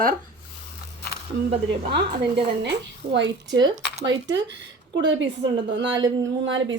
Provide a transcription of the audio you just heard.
50 രൂപ. അതിന്റെ തന്നെ വൈറ്റ് കൂടുതൽ പീസസ് ഉണ്ടെന്ന് തോന്നുന്നു. 3-4 പീസ്.